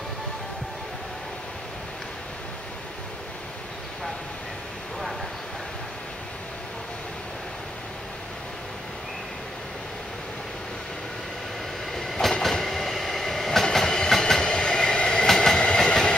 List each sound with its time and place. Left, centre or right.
11.9 s train: centre